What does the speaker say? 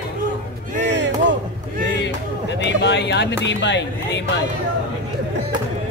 नदीम भाई यार, नदीम भाई, नदीम भाई।